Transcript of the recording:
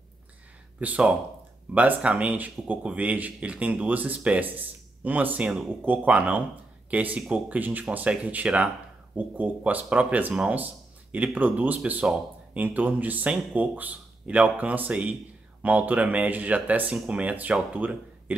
Pessoal, basicamente o coco verde ele tem duas espécies, uma sendo o coco anão, que é esse coco que a gente consegue retirar o coco com as próprias mãos. Ele produz, pessoal, em torno de 100 cocos, ele alcança aí uma altura média de até 5 metros de altura.